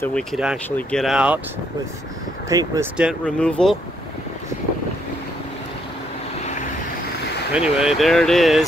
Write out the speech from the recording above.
Than we could actually get out with paintless dent removal. Anyway, there it is.